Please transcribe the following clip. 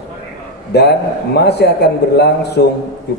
Dan masih akan berlangsung.